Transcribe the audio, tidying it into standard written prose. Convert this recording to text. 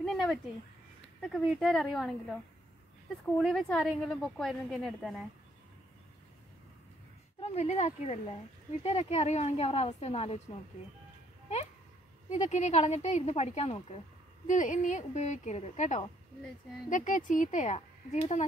പിന്നെ എന്നാ പറ്റി? ഇതൊക്കെ വീട്ടുകാരറിയുവാണെങ്കിലോ? ഇത് സ്കൂളിൽ വെച്ച് ആരെങ്കിലും പൊക്കുമായിരുന്നെങ്കിൽ എന്നെ എടുത്തേനെ. ഇത്രയും വലുതാക്കിയതല്ലേ, വീട്ടുകാരൊക്കെ അറിയുവാണെങ്കിൽ അവരുടെ അവസ്ഥ ഒന്ന് ആലോചിച്ച് നോക്കിയേ. ഇതൊക്കെ ഇനി കളഞ്ഞിട്ട് ഇരുന്ന് പഠിക്കാൻ നോക്ക്. ഇത് ഇനി ഉപയോഗിക്കരുത് കേട്ടോ. ഇതൊക്കെ ചീത്തയാ, ജീവിതം.